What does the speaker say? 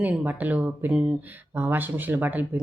నేను బట్టలు వాషింగ్ మిషన్లో బట్టలు.